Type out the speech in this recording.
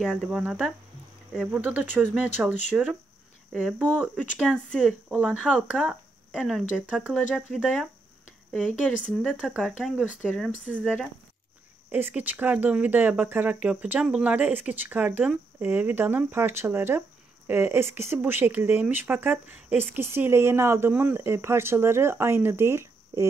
Geldi bana da. Burada da çözmeye çalışıyorum. Bu üçgensi olan halka en önce takılacak vidaya. Gerisini de takarken gösteririm sizlere. Eski çıkardığım vidaya bakarak yapacağım. Bunlar da eski çıkardığım vidanın parçaları. Eskisi bu şekildeymiş. Fakat eskisiyle yeni aldığımın parçaları aynı değil.